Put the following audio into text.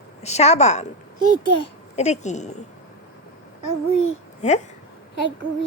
সাবান। এটা কি? হ্যাঁ।